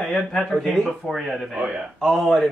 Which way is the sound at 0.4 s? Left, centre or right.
Centre.